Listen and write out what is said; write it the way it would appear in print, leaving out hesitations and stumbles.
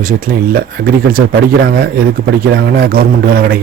விஷயத்துலையும் இல்லை. அக்ரிகல்ச்சர் படிக்கிறாங்க, எதுக்கு படிக்கிறாங்கன்னா கவர்மெண்ட் வேலை கிடைக்கும்.